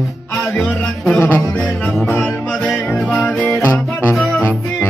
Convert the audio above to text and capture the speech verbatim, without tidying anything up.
Adiós rancho de La Palma de Badiraguato.